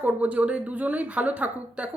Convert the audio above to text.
করবো যে ওদের দুজনেই ভালো থাকুক। দেখো।